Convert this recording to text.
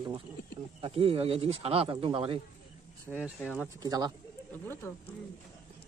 কি এই জিনিস খারাপ একদম বাবারে, সে আমার কি জ্বালা। বুড়ো তো।